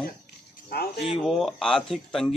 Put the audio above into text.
कि वो आर्थिक तंगी।